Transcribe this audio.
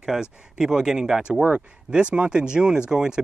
Because people are getting back to work. This month in June is going to